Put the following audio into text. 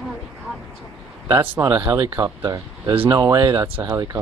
Helicopter. That's not a helicopter. There's no way that's a helicopter.